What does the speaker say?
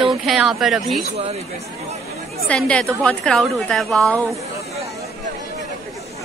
लोग हैं यहाँ पर अभी, संडे है तो बहुत क्राउड होता है। वाओ।